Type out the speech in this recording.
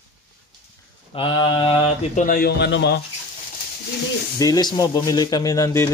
At ito na yung ano mo. Dilis. Dilis mo, bumili kami ng dilis.